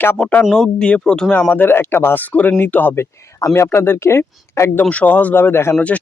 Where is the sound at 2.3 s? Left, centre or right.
Left.